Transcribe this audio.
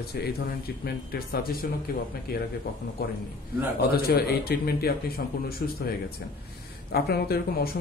এই ধরনের ট্রিটমেন্টের সাজেশনও কেউ আপনাকে এর আগে কখনো করেননি, অথচ এই ট্রিটমেন্টে আপনি সম্পূর্ণ সুস্থ হয়ে গেছেন। আপনার মতো এরকম অসংখ্য।